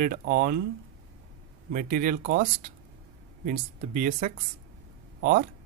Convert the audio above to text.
On material cost means the BSX or